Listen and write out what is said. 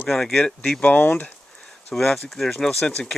We're going to get it deboned, so we have to. There's no sense in